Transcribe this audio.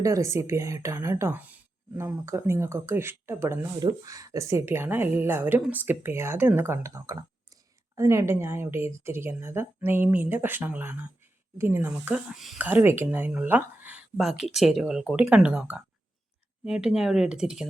റെസിപ്പിയായിട്ടാണ് കേട്ടോ. നിങ്ങൾക്കൊക്കെ ഇഷ്ടപ്പെടുന്ന ഒരു റെസിപ്പിയാണ്. എല്ലാവരും സ്കിപ്പ് ചെയ്യാതെ ഒന്ന് കണ്ടു നോക്കണം. അതിനായിട്ട് ഞാൻ ഇവിടെ എടുത്തിരിക്കുന്നത് നെയ്മീന്റെ കഷ്ണങ്ങളാണ്. ഇതിനി നമുക്ക് കറി വയ്ക്കുന്നതിനുള്ള ബാക്കി ചേരുവകൾ കൂടി കണ്ടു നോക്കാം. അതിനായിട്ട് ഞാൻ ഇവിടെ എടുത്തിരിക്കുന്നത്.